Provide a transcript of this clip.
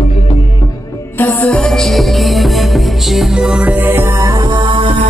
दस अज किवें पिछे मुड़िया।